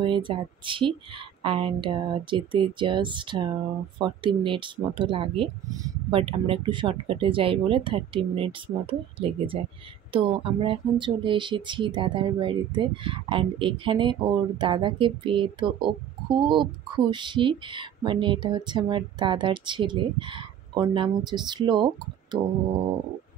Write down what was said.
হয়ে যাচ্ছি অ্যান্ড যেতে জাস্ট 40 মিনিটস মতো লাগে, বাট আমরা একটু শর্টকাটে যাই বলে 30 মিনিটস মতো লেগে যায়। তো আমরা এখন চলে এসেছি দাদার বাড়িতে অ্যান্ড এখানে ওর দাদাকে পেয়ে তো ও খুব খুশি। মানে এটা হচ্ছে আমার দাদার ছেলে, ওর নাম হচ্ছে শ্লোক। তো।